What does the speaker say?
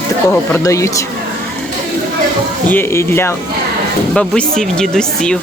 Такого продають. Є і для бабусів, дідусів.